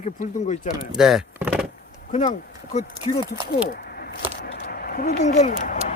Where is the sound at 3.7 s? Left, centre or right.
Left.